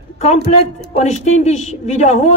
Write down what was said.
Komplett und ständig wiederholt.